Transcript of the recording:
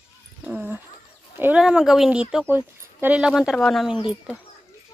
Eh, wala naman gawin dito. Kung dali lang man trabaho namin dito.